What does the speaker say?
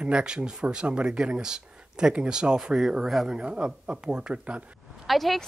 Connections for somebody taking a selfie or having a portrait done. I take